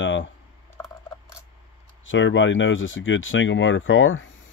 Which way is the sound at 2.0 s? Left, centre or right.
Left.